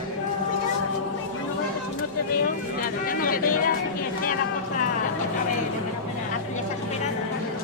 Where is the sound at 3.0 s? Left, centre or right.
Left.